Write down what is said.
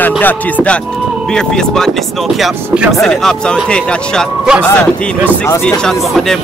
And that is that. Bare face badness, no cap. We see the ops and we take that shot. We're 17, we're 16 shots over them.